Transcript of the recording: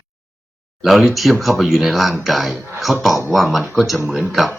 แล้วลิเธียมเข้าไปอยู่ในร่างกาย เขาตอบว่ามันก็จะเหมือนกับ